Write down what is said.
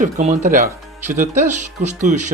В коментарях, чи ти теж куштуєш.